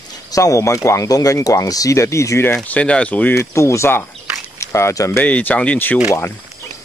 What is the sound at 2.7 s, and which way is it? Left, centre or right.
Speech, centre.